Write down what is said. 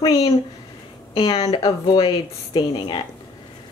Clean and avoid staining it.